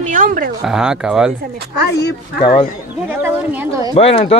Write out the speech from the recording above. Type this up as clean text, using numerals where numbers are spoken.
Mi hombre, va. Ajá, cabal. Ay, cabal. Ya está durmiendo, ¿eh? Bueno, entonces.